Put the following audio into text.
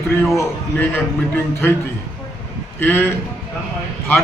મંત્રીઓની એક મિટિંગ થઈ હતી. એ.